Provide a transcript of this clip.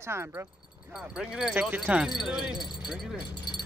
Time, bro. Nah, bring it in. Take your time. Bring it in.